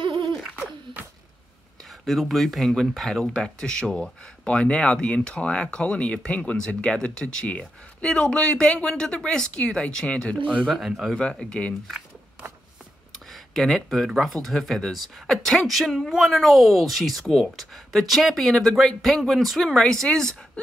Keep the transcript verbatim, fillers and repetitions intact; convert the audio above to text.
Little Blue Penguin paddled back to shore. By now, the entire colony of penguins had gathered to cheer. "Little Blue Penguin to the rescue," they chanted over and over again. Gannet Bird ruffled her feathers. "Attention, one and all," she squawked. "The champion of the Great Penguin Swim Race is